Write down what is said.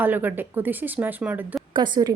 ಆಲೂಗಡ್ಡೆ ಕುದಿಸಿ ಸ್ಮ್ಯಾಶ್ ಮಾಡಿದ್ದು, ಕಸೂರಿ.